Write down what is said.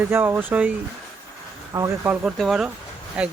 চাও অবশ্যই আমাকে কল করতে পারো।